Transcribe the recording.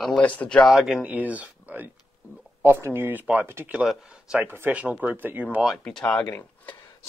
Unless the jargon is often used by a particular, say, professional group that you might be targeting.